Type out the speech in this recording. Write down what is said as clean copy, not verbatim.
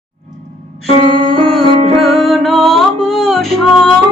শুভ্র নব।